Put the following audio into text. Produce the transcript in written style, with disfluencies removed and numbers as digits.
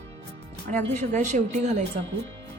आणि अगदी सगळ्यात शेवटी घालायचा कूट.